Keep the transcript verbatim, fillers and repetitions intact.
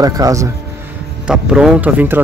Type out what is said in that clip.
A casa tá pronta, vim trazer.